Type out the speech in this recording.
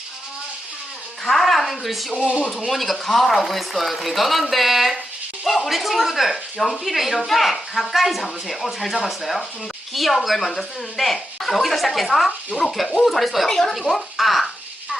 가라는 글씨. 오, 정원이가 가라고 했어요. 대단한데. 우리 친구들 연필을 이렇게 가까이 잡으세요. 잘 잡았어요. 좀 기역을 먼저 쓰는데 여기서 시작해서 요렇게. 오, 잘했어요. 그리고 아.